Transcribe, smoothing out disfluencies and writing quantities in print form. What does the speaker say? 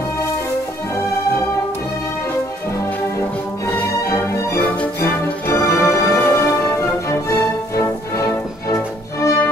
(no speech)